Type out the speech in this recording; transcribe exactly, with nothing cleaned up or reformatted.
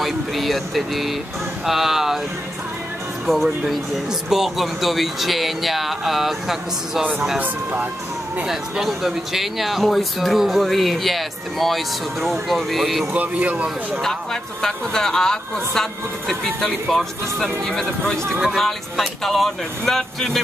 Moji prijatelji, a, Zbogom doviđenja. Zbogom doviđenja, a, kako se zove Samo simpatija. Ne, Zbogom doviđenja. Moji su drugovi. Jeste, moji su drugovi. Moji drugovi je loš. Tako, eto, tako da ako sad budete pitali pošto sam, ima da prođete ko mali s pantalone. Znači, ne.